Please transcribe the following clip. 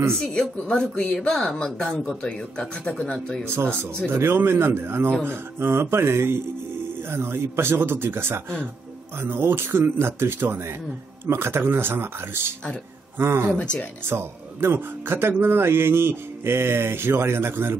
し、よく悪く言えば、まあ、頑固というか、かたくなというか。そうそう。だから両面なんだよ。やっぱりね、一発のことっていうかさ、大きくなってる人はね、まあ、かたくなさがあるし。ある。それは間違いない。そう。でも、かたくながゆえに、広がりがなくなる。